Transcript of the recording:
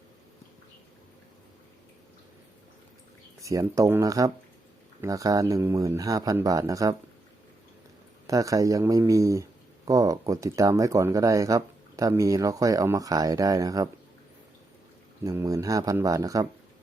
เสียนตรงนะครับ ราคา 15,000 บาทนะครับ ถ้าใครยังไม่มีก็กดติดตามไว้ก่อนก็ได้ครับ ถ้ามีเราค่อยเอามาขายได้นะครับ 15,000 บาทนะครับ